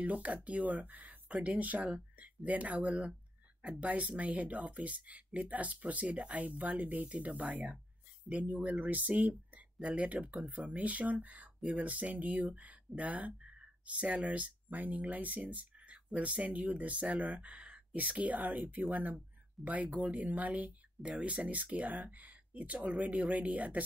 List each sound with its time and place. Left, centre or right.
0.0 s speech: right